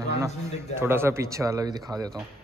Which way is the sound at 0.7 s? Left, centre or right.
Centre.